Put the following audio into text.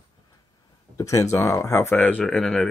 Depends on how fast your internet